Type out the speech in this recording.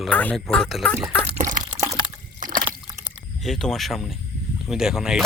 অনেক বড় তেলাপিয়া। এই তোমার সামনে, তুমি দেখো না।